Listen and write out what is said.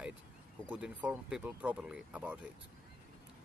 Who could inform people properly about it.